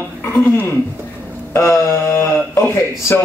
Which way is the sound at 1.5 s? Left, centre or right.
Left.